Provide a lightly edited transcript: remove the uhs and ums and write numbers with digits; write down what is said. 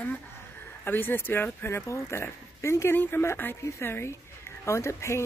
I'm using this $3 printable that I've been getting from my IPFairy. I ended up paying